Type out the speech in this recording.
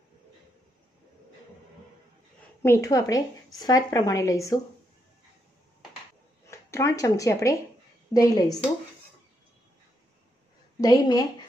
મીઠું આપણે સ્વાદ પ્રમાણે લઈશું. 3 ચમચી આપણે દહીં લઈશું. દહીં મેં